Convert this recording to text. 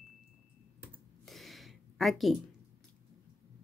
Aquí.